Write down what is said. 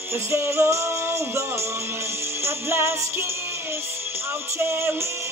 'Cause they're all gone, and that last kiss I'll cherish.